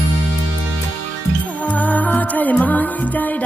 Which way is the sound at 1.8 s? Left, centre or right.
Left.